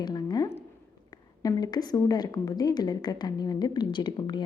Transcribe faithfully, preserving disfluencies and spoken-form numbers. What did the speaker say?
இல்லைங்க. நம்மளுக்கு சூடாக இருக்கும்போது இதில் இருக்கிற தண்ணி வந்து பிழிஞ்செடுக்க முடியாது.